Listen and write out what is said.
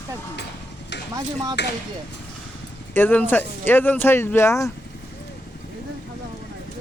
মাঝে মাছ বাড়িতে। Agent size বিয়া।